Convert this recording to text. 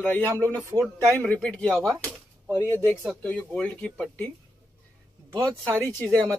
रहा है। ये हम लोग ने 4 टाइम रिपीट किया हुआ है। और ये देख सकते हो ये गोल्ड की पट्टी, बहुत सारी चीजें हैं।